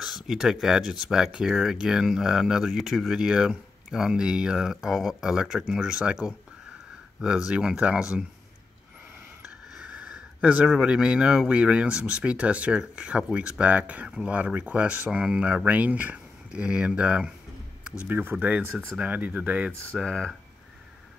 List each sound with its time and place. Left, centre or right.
0.0 s speech: centre
9.8 s speech: centre
20.0 s speech: centre